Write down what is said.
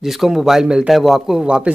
जिसको मोबाइल मिलता है वो आपको वापस।